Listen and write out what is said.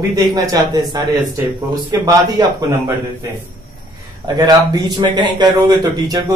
भी देखना चाहते हैं सारे स्टेप को, उसके बाद ही आपको नंबर देते हैं। अगर आप बीच में कहीं करोगे तो टीचर को।